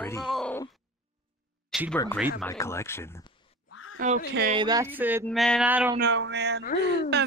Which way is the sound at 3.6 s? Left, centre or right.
Left.